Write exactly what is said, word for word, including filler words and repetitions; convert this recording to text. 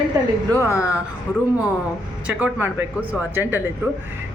ಅರ್ಜೆಂಟಲ್ಲಿದ್ದರು, room checkout ಮಾಡಬೇಕು, so ಅರ್ಜೆಂಟಲ್ಲಿದ್ದರು.